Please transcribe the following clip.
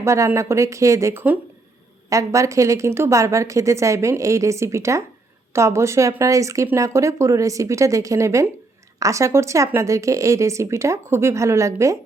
একবার রান্না করে খেয়ে দেখুন, একবার খেলে কিন্তু বারবার খেতে চাইবেন এই রেসিপিটা। তো অবশ্যই আপনারা স্কিপ না করে পুরো রেসিপিটা দেখে নেবেন। আশা করছি আপনাদেরকে এই রেসিপিটা খুবই ভালো লাগবে।